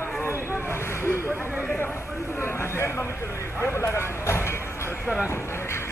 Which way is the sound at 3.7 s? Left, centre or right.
Left.